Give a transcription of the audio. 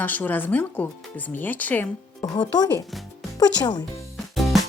Нашу розминку з м'ячем. Готові? Почали!